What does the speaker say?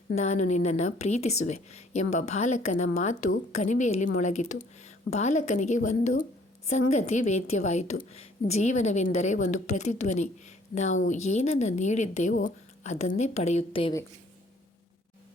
ನಾನು ನಿನ್ನನ್ನು ಪ್ರೀತಿಸುವೆ ಎಂಬ ಬಾಲಕನ ಮಾತು ಕಣಿವೆಯಲ್ಲಿ ಮೊಳಗಿತು. ಬಾಲಕನಿಗೆ ಒಂದು ಸಂಗತಿ ವೇದ್ಯವಾಯಿತು. ಜೀವನವೆಂದರೆ ಒಂದು ಪ್ರತಿಧ್ವನಿ. ನಾವು ಏನನ್ನು ನೀಡಿದ್ದೇವೋ ಅದನ್ನೇ ಪಡೆಯುತ್ತೇವೆ.